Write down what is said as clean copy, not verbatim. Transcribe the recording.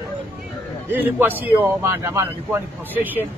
Hii ilikuwa sio maandamano, ilikuwa ni procession.